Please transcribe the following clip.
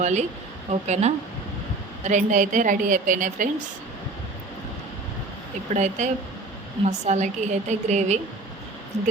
ఓకేనా? రెండు అయితే రెడీ అయిపోయినాయి ఫ్రెండ్స్. ఇప్పుడైతే మసాలాకి అయితే గ్రేవీ.